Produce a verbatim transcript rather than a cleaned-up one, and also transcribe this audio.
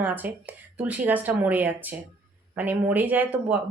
আছে, তুলসী গাছটা মরে যাচ্ছে, মানে মরে যায় তো।